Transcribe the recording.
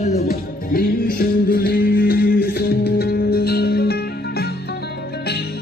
མི་ཤོང་དུ་ལུས་སོང་།